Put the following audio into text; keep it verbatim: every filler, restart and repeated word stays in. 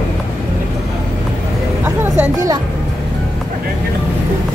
Asa na si Angela?